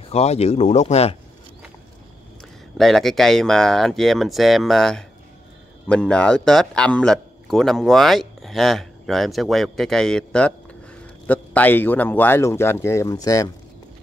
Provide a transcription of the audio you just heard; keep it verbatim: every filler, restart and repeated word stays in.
Khó giữ nụ nút ha. Đây là cái cây mà anh chị em mình xem mình nở Tết âm lịch của năm ngoái ha. Rồi em sẽ quay cái cây Tết Tết Tây của năm ngoái luôn cho anh chị em mình xem.